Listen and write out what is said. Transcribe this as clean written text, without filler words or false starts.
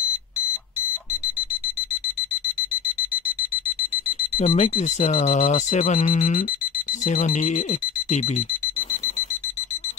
The mic is 778 dB.